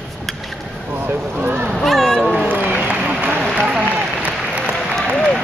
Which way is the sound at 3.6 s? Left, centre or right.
Right.